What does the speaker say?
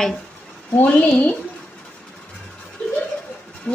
Only.